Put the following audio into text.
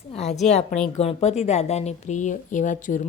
આજે આપણે ગણપતિ દાદાને પ્રિય એવા ચૂરમા.